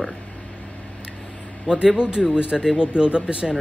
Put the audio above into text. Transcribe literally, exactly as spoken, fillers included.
What they will do is that they will build up this energy.